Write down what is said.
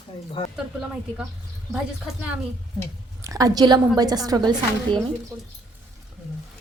तर तुला माहिती का, भाजीच खात नाही आम्ही. आजीला मुंबईचा स्ट्रगल सांगते मी. बिलकुल.